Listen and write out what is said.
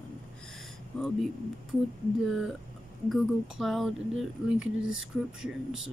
I'll be put the Google Cloud in the link in the description. So.